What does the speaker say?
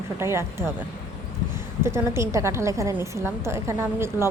অংশটাই রাখতে হবে। তো জন্য 3টা কাঁঠাল এখানে নিছিলাম। তো এখানে আমি।